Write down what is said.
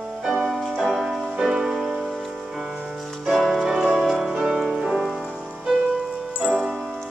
(no speech)